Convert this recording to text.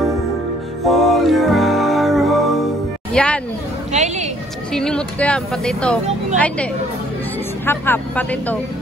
All your arrows. Yan. Kylie. Sinimot ko yan, pati ito. Ay, hindi. Half-half, pati ito.